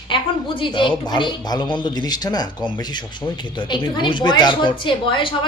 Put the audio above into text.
এখন বুঝি যে তাও ভালো ভালো মন্দ জিনিসটা না কম বেশি সবসময় খেতে হয়, তুমি বুঝবে একটুখানি বয়স তারপর। হচ্ছে, বয়স হওয়ার।